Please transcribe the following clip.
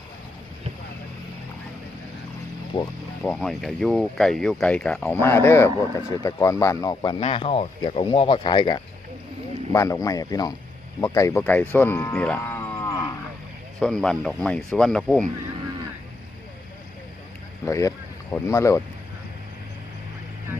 พวกพ่อห้อยก็อยู่ไกลอยู่ไกลก็เอามาเด้อพวกเกษตรกรบ้านนอกบ้านหน้าเฮาอยากเอางัวมาขายก็ บ้านดอกไม้อะพี่น้องบ่ไกลบ่ไกลส้นนี่ล่ะ ส้นบ้านดอกไม้สุวรรณภูมิ ร้อยเอ็ดขนมาโลด